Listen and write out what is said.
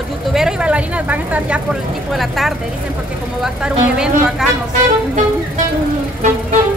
Youtuberos y bailarinas van a estar ya por el tipo de la tarde, dicen, porque como va a estar un evento acá, no sé.